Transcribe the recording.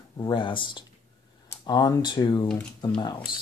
rest onto the mouse.